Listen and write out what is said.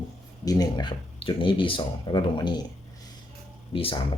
B1 นะครับ จุดนี้ B2 แล้วก็ลงมานี่ B3